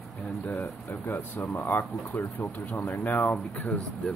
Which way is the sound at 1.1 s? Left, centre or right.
Left.